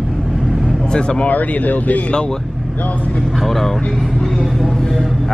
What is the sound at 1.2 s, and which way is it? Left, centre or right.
Speech, left.